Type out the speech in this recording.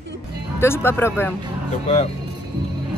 Тоже попробуем. Только.